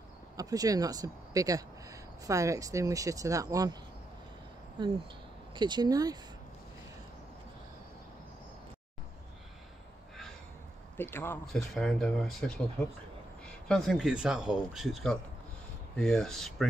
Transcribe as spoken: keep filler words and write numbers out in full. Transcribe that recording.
I presume that's a bigger fire extinguisher to that one. And kitchen knife. Bit dark. Just found a nice little hook. I don't think it's that hook, 'cause it's got the uh, spring.